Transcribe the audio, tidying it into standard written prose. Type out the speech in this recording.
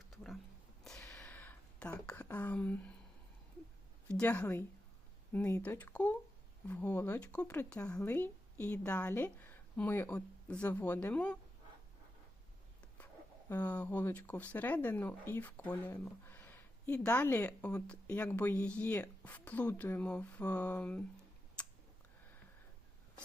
Фактура. Так, вдягли ниточку в голочку, протягли, і далі ми от заводимо голочку всередину і вколюємо. І далі от якби її вплутуємо в